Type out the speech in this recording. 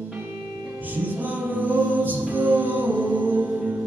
She's my rose gold.